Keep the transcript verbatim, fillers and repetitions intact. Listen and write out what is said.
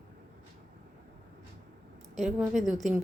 এরকমভাবে দু তিন।